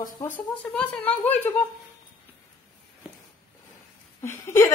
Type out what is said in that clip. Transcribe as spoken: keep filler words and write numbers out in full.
ବସ ବସ ବସ ବସ, ନଗୋଇଛୁ।